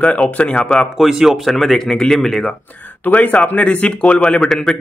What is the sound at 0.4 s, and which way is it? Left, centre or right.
Speech, left.